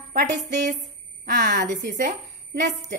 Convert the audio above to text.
What is this? This is a nest.